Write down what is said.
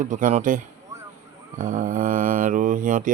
দোকানতে আৰু সিহঁতি।